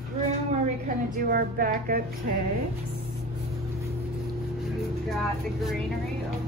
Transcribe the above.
Room where we kind of do our backup takes. We've got the greenery over.